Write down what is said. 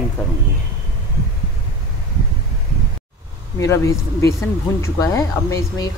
करूँगी। मेरा बेसन भुन चुका है। अब मैं इसमें एक